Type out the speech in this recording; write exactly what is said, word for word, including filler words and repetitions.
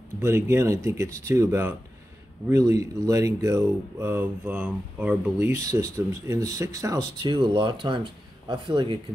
But again, I think it's too about really letting go of um, our belief systems. In the sixth house too, a lot of times I feel like it can